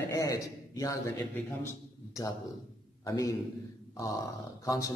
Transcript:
Add, yeah, then it becomes double. I mean, consonant.